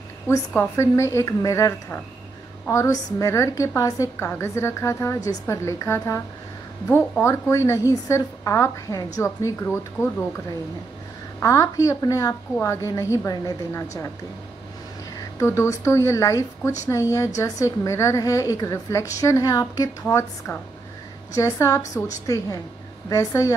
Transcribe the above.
उस कॉफिन में एक मिरर था और उस मिरर के पास एक कागज़ रखा था जिस पर लिखा था, वो और कोई नहीं, सिर्फ आप हैं जो अपनी ग्रोथ को रोक रहे हैं। आप ही अपने आप को आगे नहीं बढ़ने देना चाहते। तो दोस्तों, ये लाइफ कुछ नहीं है, जस्ट एक मिरर है, एक रिफ्लेक्शन है आपके थॉट्स का। जैसा आप सोचते हैं वैसा ही।